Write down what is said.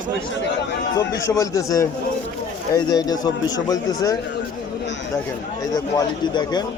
2400 বলতেছে। এই যে এটা 2400 বলতেছে। দেখেন এই যে কোয়ালিটি দেখেন।